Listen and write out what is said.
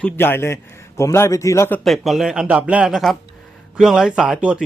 ชุดใหญ่เลย ผมไล่ไปทีละ step ก่อนเลย อันดับแรกนะครับ เครื่องไร้สายตัวสี